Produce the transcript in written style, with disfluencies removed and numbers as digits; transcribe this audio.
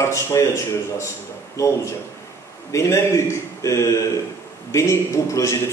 Tartışmayı açıyoruz aslında. Ne olacak? Benim en büyük, beni bu projede